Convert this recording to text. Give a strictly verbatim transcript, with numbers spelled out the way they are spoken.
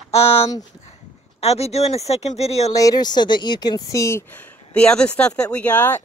Um, I'll be doing a second video later so that you can see the other stuff that we got.